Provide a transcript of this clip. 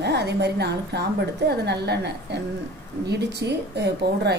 அதே மாதிரி 4 கிராம்பு எடுத்து அதை நல்லா இடித்து பவுடர்.